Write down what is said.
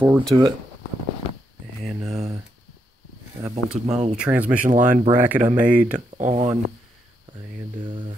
Forward to it. And I bolted my little transmission line bracket I made on, and